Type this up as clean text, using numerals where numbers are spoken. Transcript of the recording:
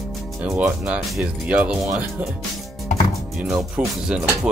and whatnot. Here's the other one. You know, proof is in the pudding.